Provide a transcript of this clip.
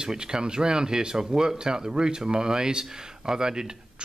Which comes round here. So I've worked out the route of my maze. I've added